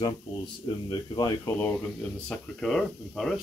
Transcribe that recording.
Examples in the Cavaillé-Coll organ in the Sacré-Cœur in Paris.